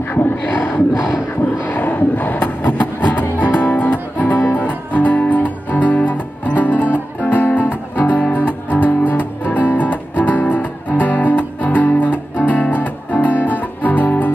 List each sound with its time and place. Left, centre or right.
0.1 s speech: left
1.8 s a sound: left
2.3 s music: left